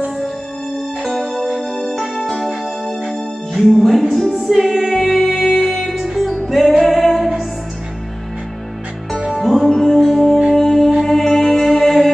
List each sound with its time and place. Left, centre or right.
1.6 s music: centre
3.6 s speech: centre
4.1 s music: centre
9.3 s music: centre